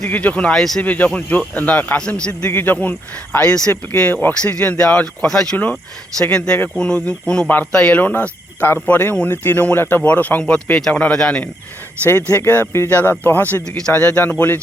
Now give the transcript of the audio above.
সিদ্দিকী যখন আইএসএফে যখন না, কাসেম সিদ্দিকী যখন আইএসএফকে অক্সিজেন দেওয়ার কথা ছিল, সেখান থেকে কোনো বার্তা এলো না। তারপরে উনি তৃণমূল একটা বড় সংবাদ পেয়েছে, আপনারা জানেন। সেই থেকে পীরজাদা তহা সিদ্দিকী চাচা যান বলেছে।